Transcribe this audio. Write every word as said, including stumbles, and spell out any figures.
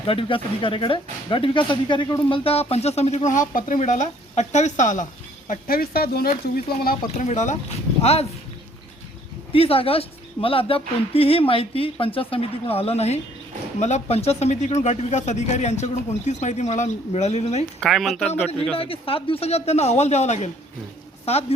गट विकास अधिकाऱ्याकडे. गट विकास अधिकारीकडून मला त्या पंचायत समितीकडून हा पत्र मिळाला अठ्ठावीस सहाला, अठ्ठावीस सहा दोन हजार चोवीसला मला हा पत्र मिळाला. आज तीस ऑगस्ट, मला अद्याप कोणतीही माहिती पंचायत समितीकडून आलं नाही. मला पंचायत समितीकडून, गट विकास अधिकारी यांच्याकडून कोणतीच माहिती मला मिळालेली नाही. काय म्हणतात गट विकास? पत्रामध्ये लिहिलं आहे की सात दिवसाच्या आत त्यांना अहवाल द्यावा लागेल. सात.